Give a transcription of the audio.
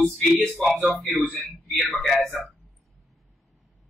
Various forms of erosion wear mechanism.